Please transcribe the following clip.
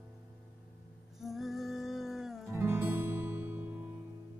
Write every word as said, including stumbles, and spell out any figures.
Ah.